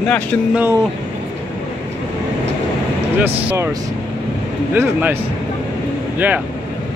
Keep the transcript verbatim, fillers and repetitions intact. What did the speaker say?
National. This source. This is nice. Yeah.